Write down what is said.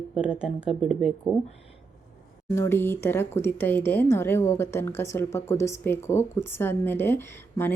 ಬರೋ ತನಕ ಬಿಡಬೇಕು. ನೋಡಿ, ಈ ಥರ ಕುದೀತಾ ಇದೆ. ನೊರೆ ಹೋಗೋ ತನಕ ಸ್ವಲ್ಪ ಕುದಿಸ್ಬೇಕು. ಕುದಿಸಾದ್ಮೇಲೆ ಮನೆ.